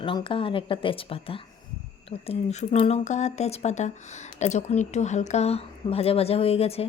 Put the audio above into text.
লঙ্কা আর একটা তেজপাতা। তো শুকনো লঙ্কা তেজপাতাটা যখন একটু হালকা ভাজা ভাজা হয়ে গেছে।